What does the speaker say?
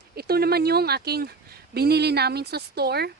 Ito naman yung aking binili namin sa store.